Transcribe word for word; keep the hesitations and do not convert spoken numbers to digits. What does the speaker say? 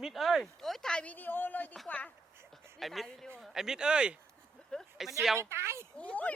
มิดเอ้ย โอ้ยถ่ายวิดีโอเลยดีกว่า ไอ้มิด ไอ้มิดเอ้ย ไอ้เซียว โอ้ย